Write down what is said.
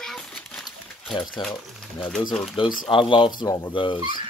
Passed out. Yeah, those. I love throwing with those.